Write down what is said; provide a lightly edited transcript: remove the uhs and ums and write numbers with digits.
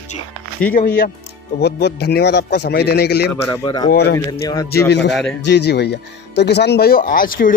जी। ठीक है भैया, तो बहुत बहुत धन्यवाद आपका समय देने के लिए। बराबर, और धन्यवाद। जी बिल्कुल, जी जी भैया। तो किसान भाइयों, आज की वीडियो।